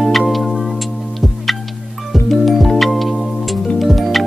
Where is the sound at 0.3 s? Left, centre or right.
Centre.